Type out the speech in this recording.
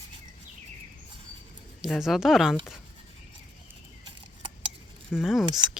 Dezodorant. Męski.